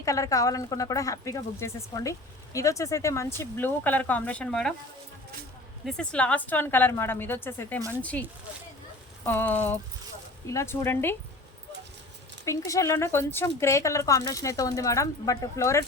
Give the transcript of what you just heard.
Colour కావాలనుకున్నా కూడా హ్యాపీగా బుక్ చేసేసుకోండి. ఇది వచ్చేసి అయితే మంచి blue colour combination madam. This is last one colour madam. ఇది వచ్చేసి అయితే మంచి ఇలా చూడండి, పింక్ షేడ్లోనే కొంచెం grey colour combination అయితే ఉంది madam. But floral.